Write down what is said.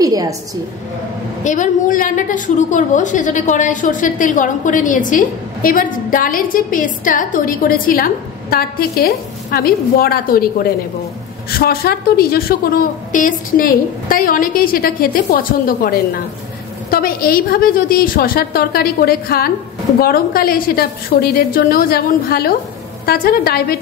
ফিরে আসছি। এবার মূল রান্নাটা শুরু করব, সেজন্য কড়াই সর্ষের তেল গরম করে নিয়েছি। এবার ডালের যে পেস্টটা তৈরি করেছিলাম তার থেকে আমি বড়া তৈরি করে নেব। শশার তো নিজস্ব কোনো টেস্ট নেই, তাই অনেকেই সেটা খেতে পছন্দ করেন না। তবে এইভাবে যদি শশার তরকারি করে খান, গরমকালে সেটা শরীরের জন্যও যেমন ভালো, তাছাড়া ডায়াবেটিস।